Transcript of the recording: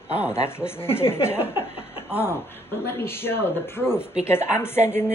Oh, that's listening to me too? Oh, but let me show the proof because I'm sending